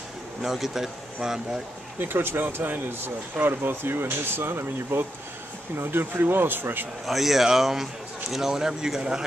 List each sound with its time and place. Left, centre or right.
0.4 s speech: centre
2.0 s speech: right
7.1 s speech: centre